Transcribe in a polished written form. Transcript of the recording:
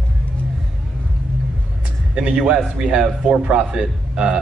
In the US, we have for-profit